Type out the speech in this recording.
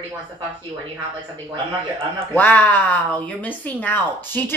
Wants to fuck you when you have like something going for you. I'm not gonna. Wow, you're missing out. She just